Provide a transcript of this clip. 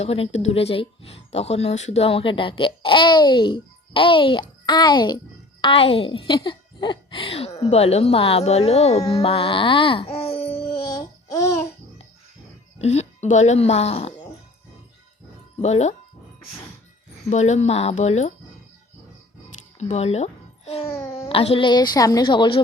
যখন একটু দূরে যাই তখন ও শুধু আমাকে ডাকে, এই এই আয় আয়। বলো মা, বলো মা, বলো মা, বলো বলো মা, বলো বলো। আসলে এর সামনে সকল।